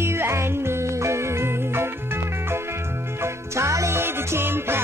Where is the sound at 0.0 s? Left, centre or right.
Right.